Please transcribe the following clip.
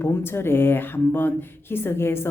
봄철에 한번 희석해서.